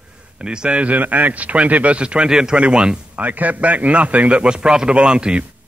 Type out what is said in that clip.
And he says in Acts 20, verses 20 and 21, I kept back nothing that was profitable unto you.